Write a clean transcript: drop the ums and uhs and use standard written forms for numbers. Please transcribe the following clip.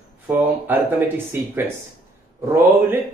Form arithmetic sequence. റോവില്.